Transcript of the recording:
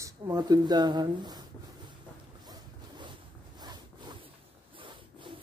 Mga tindahan.